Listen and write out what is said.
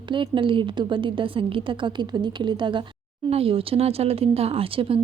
ಪ್ಲೇಟ್ನಲ್ಲಿ ಹಿಡಿದು ಬಂದಿದ್ದ ಸಂಗೀತ ಕಾಕಿ ಧ್ವನಿ ಕೇಳಿದಾಗ ತನ್ನ ಯೋಚನಾ ಜಾಲದಿಂದ ಆಚೆ ಬಂದು.